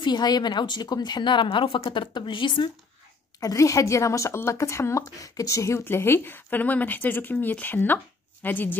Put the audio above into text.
فيها يا ما نعاودش لكم، الحنة راه معروفة كترطب الجسم، الريحة ديالها ما شاء الله كتحمق، كتشهي وتلهي. فالمهم نحتاجو كمية الحنة هذه.